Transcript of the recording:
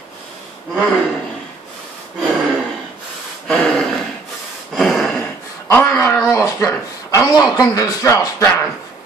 I'm Adam Austin, and welcome to the South Stand.